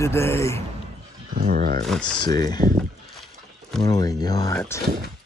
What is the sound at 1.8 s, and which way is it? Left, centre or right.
Speech, centre.